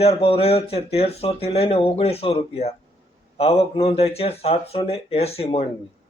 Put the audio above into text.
બજાર ભાવ રહ્યો છે 1300થી લઈને 1900 રૂપિયા. આવક નોંધાઈ છે 780 મણની.